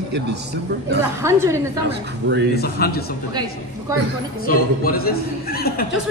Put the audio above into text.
In December? It's 100 in the summer. That's crazy. It's 100 something. Okay, record. So what is this? Just.